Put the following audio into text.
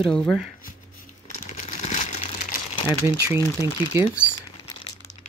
Over. Aventurine thank you gifts.